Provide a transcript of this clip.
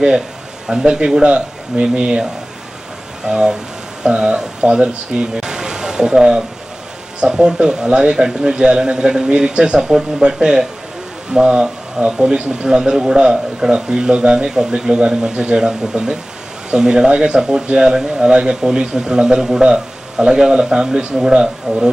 అందరికీ కూడా మీ మీ ఫాదర్స్కి ఒక సపోర్ట్ అలాగే కంటిన్యూ చేయాలని, ఎందుకంటే మీరు ఇచ్చే సపోర్ట్ని బట్టే మా పోలీస్ మిత్రులందరూ కూడా ఇక్కడ ఫీల్డ్లో కానీ పబ్లిక్లో కానీ మంచిగా చేయడానికి ఉంటుంది. సో మీరు ఎలాగే సపోర్ట్ చేయాలని, అలాగే పోలీస్ మిత్రులందరూ కూడా అలాగే వాళ్ళ ఫ్యామిలీస్ని కూడా ఒక రోజు.